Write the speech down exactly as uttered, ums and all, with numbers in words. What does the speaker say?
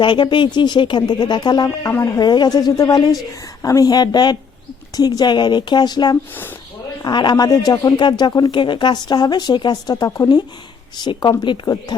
জায়গা পেয়েছি সেইখান থেকে দেখালাম। আমার হয়ে গেছে জুতো পালিশ। আমি হেয়ার ড্রায়ার ঠিক জায়গায় রেখে আসলাম। আর আমাদের যখনকার যখন কাজটা হবে সেই কাজটা তখনই সে কমপ্লিট করতে হবে।